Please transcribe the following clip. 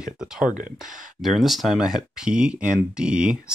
Hit the target. During this time, I had P and D.